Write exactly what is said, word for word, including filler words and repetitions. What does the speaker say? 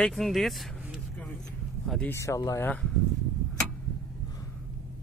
Taking this. Hadi inşallah ya.